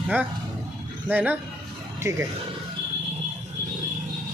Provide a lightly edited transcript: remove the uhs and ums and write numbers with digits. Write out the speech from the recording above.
हां, नाही ना? ठीक आहे.